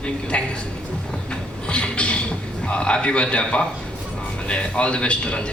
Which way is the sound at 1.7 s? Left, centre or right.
Left.